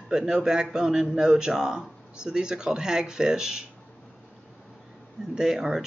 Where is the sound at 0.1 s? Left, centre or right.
Centre.